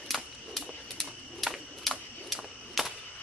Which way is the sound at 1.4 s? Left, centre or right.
Centre.